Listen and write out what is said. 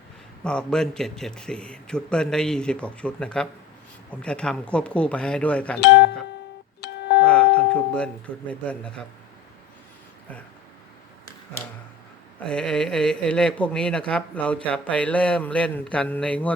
มาออกเบิ้ล774ชุดเบิ้ลได้26ชุดนะครับ ผมจะทำควบคู่ไปให้ด้วยกันนะครับ ว่าทั้งชุดเบิ้ลชุดไม่เบิ้ลนะครับ ไอเลขพวกนี้นะครับ เราจะไปเริ่มเล่นกันในงวด